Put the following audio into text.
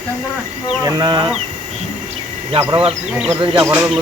यांना जाफराबाद, भोकरदन जाफराबाद.